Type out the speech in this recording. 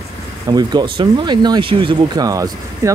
And we've got some right nice usable cars. You know,